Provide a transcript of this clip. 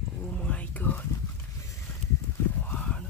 Oh my God. Wow.